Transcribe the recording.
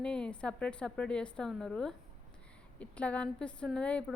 Separate separate చేస్తూ ఉన్నారు. ఇట్లా కనిపిస్తున్నదే ఇప్పుడు.